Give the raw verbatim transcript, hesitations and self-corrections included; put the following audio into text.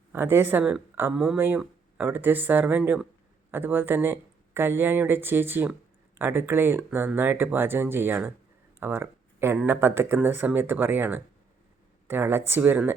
അതേസമയം അമ്മൂമ്മയും അവിടുത്തെ സെർവൻറ്റും അതുപോലെ തന്നെ കല്യാണിയുടെ ചേച്ചിയും അടുക്കളയിൽ നന്നായിട്ട് പാചകം ചെയ്യാണ്. അവർ എണ്ണ പതക്കുന്ന സമയത്ത് പറയാണ്, തിളച്ച് വരുന്ന.